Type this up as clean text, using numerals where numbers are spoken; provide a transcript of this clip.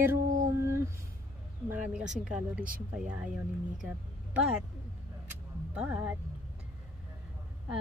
Pero marami kasing calories yung kaya ayaw ni Mika. But,